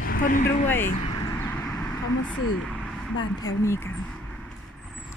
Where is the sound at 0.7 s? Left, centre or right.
Centre.